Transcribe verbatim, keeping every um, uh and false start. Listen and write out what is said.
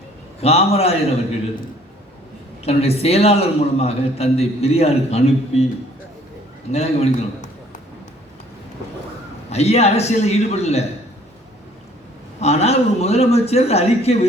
காமராஜர் அவர்கள் தன்னுடைய செயலாளர் மூலமாக தந்தை பெரியாருக்கு அனுப்பி, அங்கதான் கவனிக்கணும், ஐயா அரசியலில் ஈடுபடல, ஆனால் ஒரு முதலமைச்சர் அறிக்கை.